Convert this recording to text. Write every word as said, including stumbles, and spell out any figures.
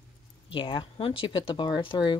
Yeah, once you put the bar through,